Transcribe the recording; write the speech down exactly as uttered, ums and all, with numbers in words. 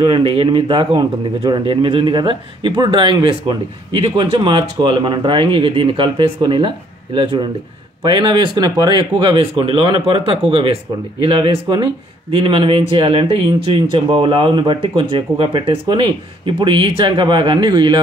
చూడండి ఎనిమిది దాకా ఉంటుంది. ఇక చూడండి ఎనిమిది ఉంది కదా. ఇప్పుడు డ్రాయింగ్ వేసుకోండి. ఇది కొంచెం మార్చుకోవాలి మనం డ్రాయింగ్. ఇక దీన్ని కలిపేసుకొని ఇలా ఇలా చూడండి, పైన వేసుకునే పొర ఎక్కువగా వేసుకోండి, లోన పొర తక్కువగా వేసుకోండి. ఇలా వేసుకొని దీన్ని మనం ఏం చేయాలంటే ఇంచు ఇంచు బావు లావుని బట్టి కొంచెం ఎక్కువగా పెట్టేసుకొని ఇప్పుడు ఈ చంక భాగాన్ని ఇలా.